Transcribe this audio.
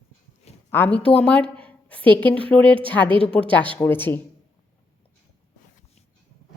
আমি তো আমার সেকেন্ড ফ্লোরের ছাদের উপর চাষ করেছি।